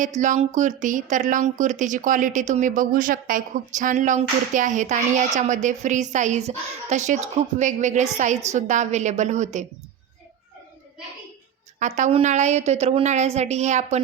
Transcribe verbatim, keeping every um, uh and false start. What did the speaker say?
Long kurti. तर long कुर्तीची quality तुम्ही बघू शकताय, खूप छान लॉंग कुर्ती आहेत आणि याच्यामध्ये फ्री साईज तसेच खूप वेगवेगळे साईजसुद्धा अवेलेबल होते. आता उन्हाळा येतोय, तर उन्हाळ्यासाठी हे आपण.